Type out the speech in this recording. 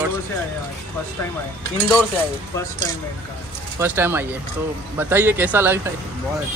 इंदौर से आए आज, फर्स्ट टाइम आए। इंदौर से आए, फर्स्ट टाइम है इनका। फर्स्ट टाइम I है। तो बताइए कैसा लग रहा है? बहुत।